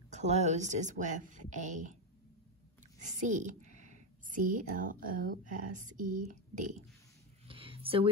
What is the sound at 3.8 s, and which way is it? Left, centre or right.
Speech, right.